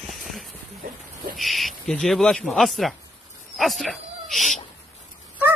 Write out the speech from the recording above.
Şşt, geceye bulaşma. Astra. Astra. Şşt.